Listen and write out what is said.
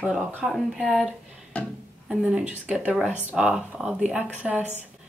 A little cotton pad, and then I just get the rest off, all the excess.